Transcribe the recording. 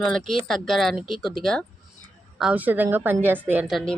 వాళ్ళకి తగ్గడానికి కొద్దిగా ఔషధంగా పనిచేస్తాయి అంటండి.